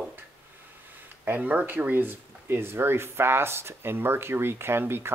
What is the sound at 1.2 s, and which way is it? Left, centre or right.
Speech, right.